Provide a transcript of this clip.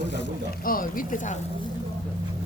잘 보인다. 어, 밑에 잘 안 보이는.